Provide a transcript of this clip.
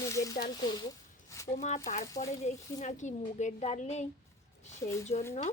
মুগের ডাল করব। ও মা, তারপরে দেখি নাকি মুগের ডাল নেই, সেই জন্য।